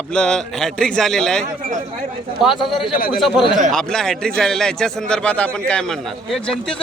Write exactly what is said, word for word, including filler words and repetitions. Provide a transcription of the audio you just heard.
आपलं हॅट्रिक झालेलं आहे. पाच हजाराच्या पुढचा फरक आहे. आपला हॅट्रिक झालेला आहे, याच्या संदर्भात आपण काय म्हणणार? हे जनतेचं.